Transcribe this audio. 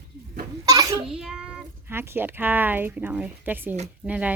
หาเขียดขายพี่น้องเอ้ย จักสิแนวใด